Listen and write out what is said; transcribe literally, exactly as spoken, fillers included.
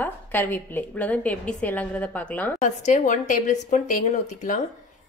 கருவேப்பிலை. இவ்வளோதான். இப்போ எப்படி செய்யலாங்கிறத பார்க்கலாம். First one table spoon தேங்காய் ஊற்றிக்கலாம்.